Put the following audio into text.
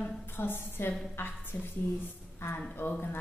Positive activities and